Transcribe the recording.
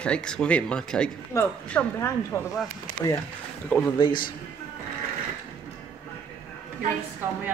Cakes. We've eaten my cake. Well, show them behind what they were. Oh yeah, I got one of these. You had a scone, we